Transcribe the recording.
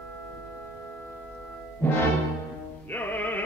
(no speech)